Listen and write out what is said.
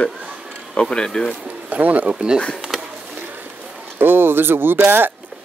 Open it and do it. I don't want to open it. Oh, there's a Woobat.